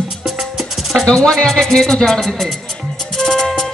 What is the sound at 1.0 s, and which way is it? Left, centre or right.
Speech, left.